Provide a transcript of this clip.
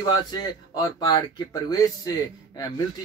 से और पहाड़ के परिवेश से मिलती।